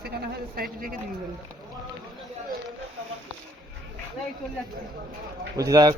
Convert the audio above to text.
সেখানে হয়তো সাইডে রেখে দিবি বলে। বলছি দাদা।